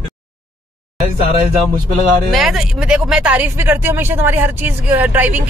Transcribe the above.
सारा इल्जाम मुझ पे लगा रहे हो। मैं तो देखो, मैं तारीफ भी करती हूँ हमेशा तुम्हारी हर चीज ड्राइविंग।